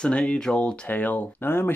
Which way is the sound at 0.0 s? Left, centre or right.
Centre.